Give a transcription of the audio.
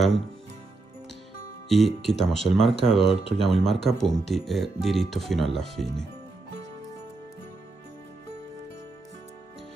Y quitamos el marcador, togliamo il marcapunti e diritto fino alla fine.